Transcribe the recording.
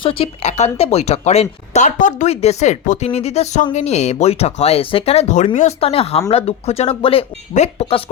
সচিব একান্তে বৈঠক করেন। তারপর দুই দেশের প্রতিনিধিদের সঙ্গে নিয়ে বৈঠক হয়। সেখানে ধর্মীয় স্থানে হামলা দুঃখজনক বলে উদ্বেগ প্রকাশ।